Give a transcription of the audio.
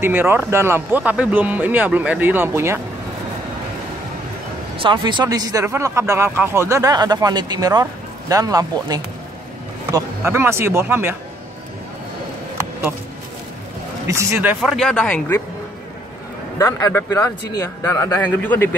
Mirror dan lampu, tapi belum ini ya, belum LED lampunya. Sun visor di sisi driver lengkap dengan card holder dan ada vanity mirror dan lampu nih. Tuh, tapi masih bohlam ya. Tuh. Di sisi driver dia ada hand grip dan airbag pilar di sini ya, dan ada hand grip juga di.